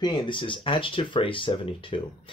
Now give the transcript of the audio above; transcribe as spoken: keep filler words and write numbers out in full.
And this is adjective phrase seventy-two.